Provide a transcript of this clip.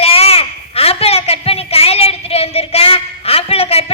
ஆப்பிளை கட் பண்ணி கையில எடுத்துட்டு வந்திருக்கா. ஆப்பிளை கட்.